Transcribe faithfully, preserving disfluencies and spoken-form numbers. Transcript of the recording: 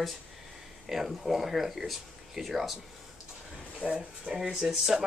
And I want my hair like yours, because you're awesome. Okay, and here it says, sup my.